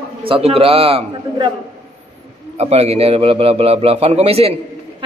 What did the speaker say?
1 gram. 1 gram. Apa lagi ini ada bla bla bla bla. Vancomycin.